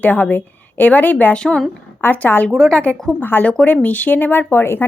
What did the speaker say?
হবে। এবার এই বেসন আর চাল গুঁড়োটাকে খুব ভালো করে মিশিয়ে নেবার পর এখানে।